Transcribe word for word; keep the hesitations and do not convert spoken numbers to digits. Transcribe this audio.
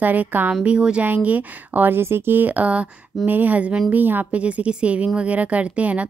सारे काम भी हो जाएंगे। और जैसे कि आ, मेरे हस्बैंड भी यहाँ पे जैसे कि सेविंग वगैरह करते हैं ना।